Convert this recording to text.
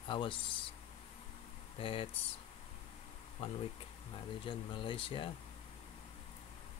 Hours. Dates 1 week. My region Malaysia.